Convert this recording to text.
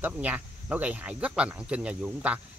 Nha, nó gây hại rất là nặng trên nhà vườn chúng ta.